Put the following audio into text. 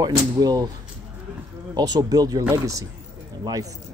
And will also build your legacy in life.